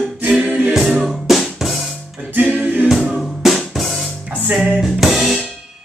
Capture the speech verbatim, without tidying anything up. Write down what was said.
Do do do do. I said.